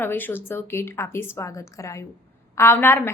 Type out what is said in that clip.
પ્રવેશોત્સવ kit આપી સ્વાગત કરાયું. આવનાર.